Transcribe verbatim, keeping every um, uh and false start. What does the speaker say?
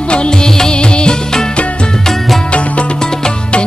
বলে।